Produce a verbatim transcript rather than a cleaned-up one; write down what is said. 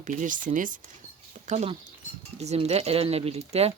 Bilirsiniz. Bakalım bizim de Eren'le birlikte.